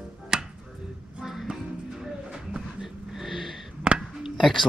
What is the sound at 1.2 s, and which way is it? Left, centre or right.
Music, centre.